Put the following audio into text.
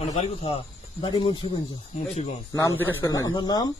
বাড়ি কোথা? বাড়ি মুন্সিগঞ্জ। মুন্সিগঞ্জ। নাম জিজ্ঞেস করেন। আমার নাম?